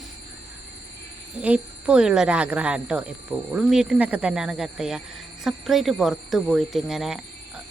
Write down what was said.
എപ്പോഴുള്ളൊരാഗ്രഹമാണ് കേട്ടോ. എപ്പോഴും വീട്ടിൽ നിന്നൊക്കെ തന്നെയാണ് കട്ട് ചെയ്യുക. സെപ്പറേറ്റ് പുറത്ത് പോയിട്ട് ഇങ്ങനെ.